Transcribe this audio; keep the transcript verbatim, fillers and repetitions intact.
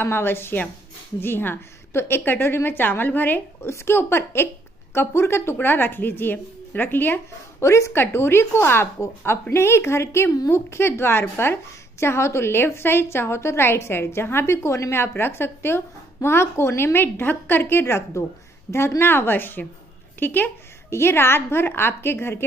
अमावस्या। जी हाँ, तो एक कटोरी में चावल भरे, उसके ऊपर एक कपूर का टुकड़ा रख लीजिए, रख लिया। और इस कटोरी को आपको अपने ही घर के मुख्य द्वार पर, चाहो तो लेफ्ट साइड चाहो तो राइट साइड, जहां भी कोने में आप रख सकते हो वहां कोने में ढक करके रख दो, ढकना अवश्य, ठीक है। ये रात भर आपके घर के।